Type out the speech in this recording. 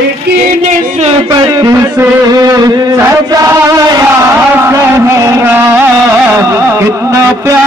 की निस्बत से सजाया सहरा, कितना प्यारा।